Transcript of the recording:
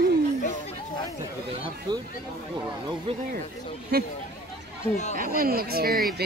Do they have food? We'll run over there. That one looks very big.